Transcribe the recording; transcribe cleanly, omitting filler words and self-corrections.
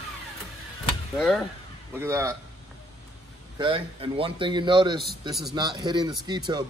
There, look at that. Okay, and one thing you notice, this is not hitting the ski tow.